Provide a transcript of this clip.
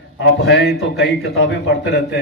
आप हैं तो कई किताबें पढ़ते रहते हैं।